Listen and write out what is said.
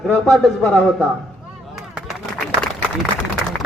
गृहपाठच बरा होता.